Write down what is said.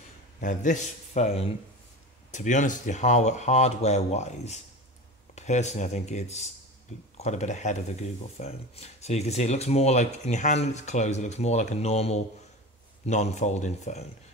Now this phone, to be honest with you, hardware wise, personally I think it's quite a bit ahead of the Google phone. So you can see it looks more like, in your hand when it's closed, it looks more like a normal non-folding phone.